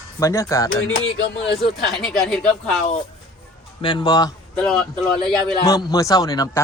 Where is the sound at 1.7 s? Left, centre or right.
Centre.